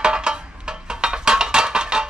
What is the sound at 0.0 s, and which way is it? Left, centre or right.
Music, right.